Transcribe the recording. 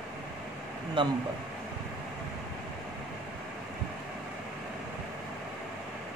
Number.